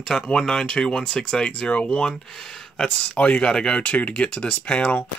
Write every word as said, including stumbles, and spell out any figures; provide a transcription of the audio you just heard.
one nine two dot one six eight dot zero dot one. That's all you gotta go to to get to this panel.